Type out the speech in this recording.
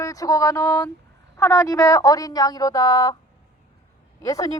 지고 가는 하나님의 어린 양이로다. 예수님.